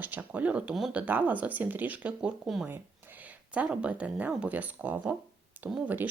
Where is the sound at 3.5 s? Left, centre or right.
Centre.